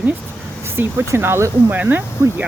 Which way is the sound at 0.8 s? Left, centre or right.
Right.